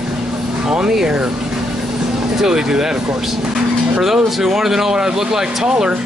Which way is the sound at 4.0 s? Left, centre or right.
Centre.